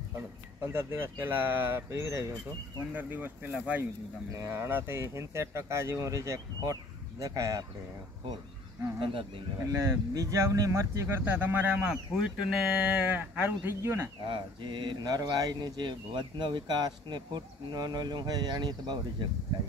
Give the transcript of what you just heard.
15 દિવસ પહેલા પીવરાવ્યું હતું. 15 દિવસ પહેલા પાયું હતું તમે. ને આનાથી 70% જેવું રિઝલ્ટ ખોટ દેખાય આપણે ફૂલ 15 દિવસ. એટલે બીજાની મરચી કરતા તમારે આમાં ફૂટ ને સારું થઈ ગયું ને? હા, જે નરવાઈની જે વધનો વિકાસ ને ફૂટનો ઓલું હોય એની તો બહુ રિઝલ્ટ થાય.